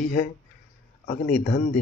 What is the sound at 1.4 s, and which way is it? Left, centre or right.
Speech, left.